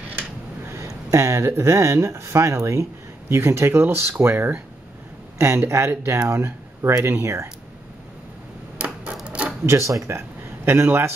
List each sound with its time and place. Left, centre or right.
0.7 s speech: right
8.7 s a sound: right
9.7 s speech: right
10.0 s a man's voice: right